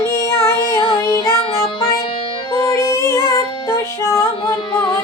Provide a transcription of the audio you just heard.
আয় ওই রাঙা পায় করি আত্মসমর্পণ।